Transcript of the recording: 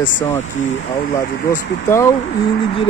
Direção aqui ao lado do hospital e indo em direção.